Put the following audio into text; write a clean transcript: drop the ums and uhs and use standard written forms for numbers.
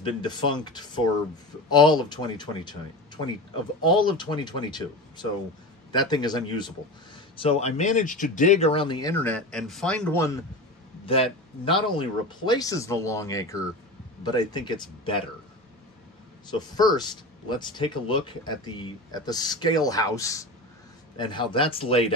Been defunct for all of 2022. So that thing is unusable. So I managed to dig around the internet and find one that not only replaces the Longacre, but I think it's better. So first, let's take a look at the scale house and how that's laid